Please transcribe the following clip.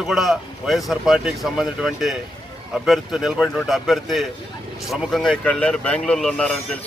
కూడా వైఎస్ఆర్ పార్టీకి సంబంధించినటువంటి అభ్యర్థి, నిలబడినటువంటి అభ్యర్థి ప్రముఖంగా ఇక్కడ లేరు, బెంగళూరులో ఉన్నారని తెలిసి.